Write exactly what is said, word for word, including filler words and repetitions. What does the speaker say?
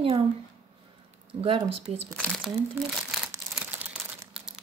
Garums piecpadsmit centimetri.